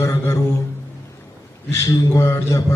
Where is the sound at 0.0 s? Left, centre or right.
Left.